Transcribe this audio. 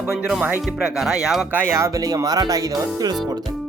ಬಂದಿರೋ ಮಾಹಿತಿ ಪ್ರಕಾರ ಯಾವ ಕಾಯಿ ಯಾವ ಬೆಲೆಗೆ ಮಾರಾಟ ಆಗಿದೆ ಅಂತ ತಿಳಿಸ್ಕೊಡ್ತೇನೆ.